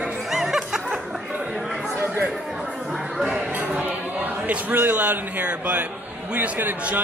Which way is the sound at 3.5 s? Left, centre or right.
Right.